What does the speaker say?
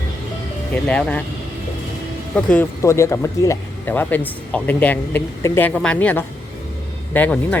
Test แล้วนะฮะ ก็คือตัวเดียวกับเมื่อกี้แหละ แต่ว่าเป็นออกแดงๆแดงๆประมาณเนี้ยเนาะ แดงกว่านี้หน่อย